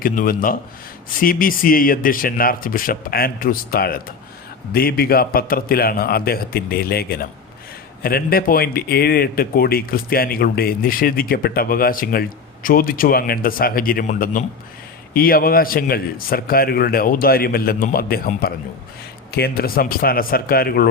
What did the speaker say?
ന്നുവെന്ന് CBCI അധ്യക്ഷൻ arch bishop Andrews താഴത്ത്. ദീപിക പത്രത്തിലാണ് അദ്ദേഹത്തിന്റെ ലേഖനം. 2.78 കോടി ക്രിസ്ത്യാനികളുടെ നിഷേധിക്കപ്പെട്ട അവകാശങ്ങൾ ചോദിച്ചു വാങ്ങേണ്ട സാഹചര്യമുണ്ടെന്നും ഈ അവകാശങ്ങൾ സർക്കാരുകളുടെ ഔദാര്യമല്ലെന്നും അദ്ദേഹം പറഞ്ഞു. കേന്ദ്ര സംസ്ഥാന സർക്കാരുകളോട്.